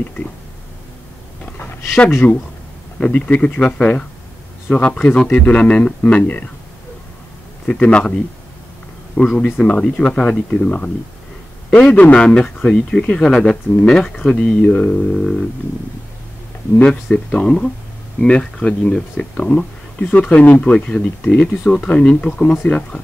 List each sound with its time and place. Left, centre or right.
2.0 s speech: left
3.0 s speech: left
7.6 s speech: centre
11.9 s speech: left
17.1 s speech: centre